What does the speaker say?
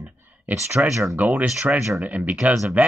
It's treasured. Gold is treasured. And because of that,